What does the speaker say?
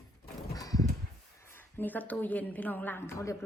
อันนี้ก็ตู้เย็นพี่น้อง ล้างเขาเรียบ